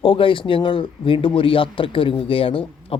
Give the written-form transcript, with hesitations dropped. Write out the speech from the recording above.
ഓ guys, ഞങ്ങൾ വീണ്ടും ഒരു യാത്രയ്ക്കൊരുങ്ങുകയാണ്.